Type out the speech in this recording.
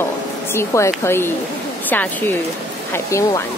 机会可以下去海边玩。